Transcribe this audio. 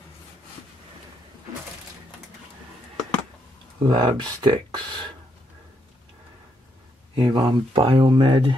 Labstix. Avon Biomed.